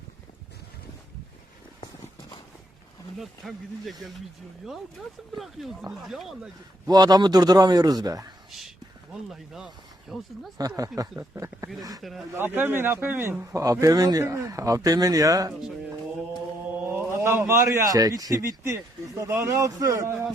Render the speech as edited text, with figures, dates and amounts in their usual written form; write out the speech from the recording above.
Bunlar tam gidince gelmiş diyor. Ya nasıl bırakıyorsunuz ya Allah için? Bu adamı durduramıyoruz be. Şş, vallahi na. Ya siz nasıl bırakıyorsunuz? Böyle bir tane Apemin apemin. Apemin, apemin ya. Adam var ya. bitti Çek, çek. bitti. Usta daha ne yapsın?